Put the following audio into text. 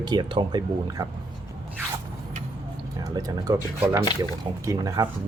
เกียรติทองไพบูลย์ครับ แล้วจากนั้นก็เป็นคอลัมน์เกี่ยวกับของกินนะครับ